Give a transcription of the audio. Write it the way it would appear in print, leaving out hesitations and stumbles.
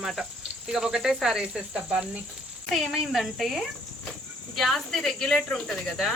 అనమాట. ఇక ఒకటేసారి వేసేస్తా అన్నీ. ఏమైందంటే గ్యాస్ది రెగ్యులేటర్ ఉంటుంది కదా.